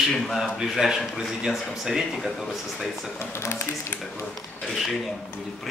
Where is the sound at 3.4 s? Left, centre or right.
Left.